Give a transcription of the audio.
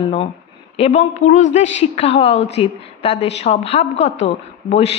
এবং পুরুষদের শিক্ষা হওয়া উচিত তাদের স্বভাবগত।